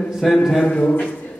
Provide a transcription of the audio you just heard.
Same time to.